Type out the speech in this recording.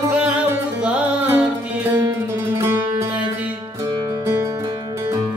Lqaɛa uḍar tyemmatin.